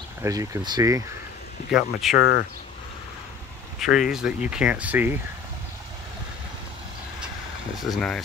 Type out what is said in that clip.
As you can see, you got mature trees that you can't see. This is nice.